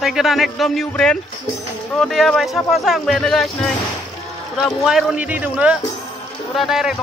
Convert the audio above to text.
गोदान एकदम new brand. थ' दैया बाय साफा जाहांबायानो गाइस, नै फुरा मुवाइरनि दै दंनो फुरा डाइरेक्ट।